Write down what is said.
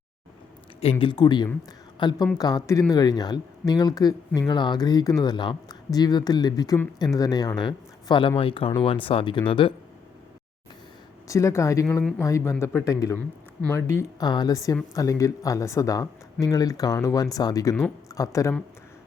എങ്കിൽ കൂടിയും അല്പം കാത്തിരുന്നു കഴിഞ്ഞാൽ നിങ്ങൾക്ക് നിങ്ങൾ ആഗ്രഹിക്കുന്നതെല്ലാം ജീവിതത്തിൽ ലഭിക്കും എന്ന് തന്നെയാണ് ഫലമായി കാണുവാൻ സാധിക്കുന്നത്. ചില കാര്യങ്ങളുമായി ബന്ധപ്പെട്ടെങ്കിലും മടി, ആലസ്യം അല്ലെങ്കിൽ അലസത നിങ്ങളിൽ കാണുവാൻ സാധിക്കുന്നു. അത്തരം